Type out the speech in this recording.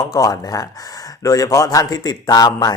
ก่อนนะฮะ โดยเฉพาะท่านที่ติดตามใหม่